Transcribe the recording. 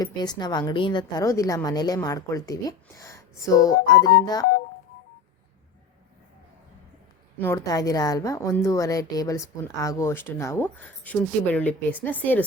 Paste ನಾವು ಅಂಗಡಿಯಿಂದ ತರೋದಿಲ್ಲ, ಮನೇಲೇ ಮಾಡ್ಕೊಳ್ತೀವಿ. ಸೊ ಅದರಿಂದ ನೋಡ್ತಾ ಇದ್ದೀರಾ ಅಲ್ವಾ, 1.5 ಟೇಬಲ್ ಸ್ಪೂನ್ ಆಗುವಷ್ಟು ನಾವು ಶುಂಠಿ ಬೆಳ್ಳುಳ್ಳಿ ಪೇಸ್ಟ್ನ.